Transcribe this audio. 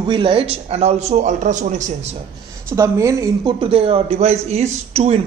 UV light and also ultrasonic sensor. So the main input to the device is two inputs.